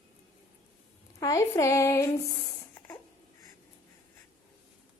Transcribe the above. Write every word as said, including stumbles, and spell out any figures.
Hi friends.